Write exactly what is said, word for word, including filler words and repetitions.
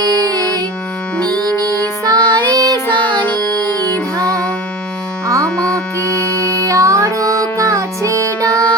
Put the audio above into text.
নি নি সা রে সা নি ধা, আমাকে আরো কাছে।